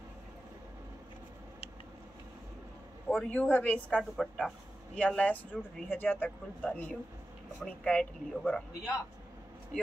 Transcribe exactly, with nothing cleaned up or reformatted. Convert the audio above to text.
और यू है वे इसका दुपट्टा, या लैस जुड़ रही है जहाँ तक खुलता नहीं हो, अपनी कैट लियो बरा।